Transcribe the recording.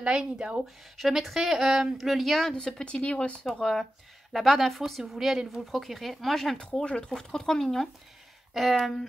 Lai Nidao. Je mettrai le lien de ce petit livre sur la barre d'infos si vous voulez aller vous le procurer. Moi j'aime trop, je le trouve trop trop mignon.